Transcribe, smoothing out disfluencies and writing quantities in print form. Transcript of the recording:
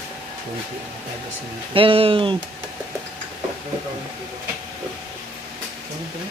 Konti ang privacy. Hello.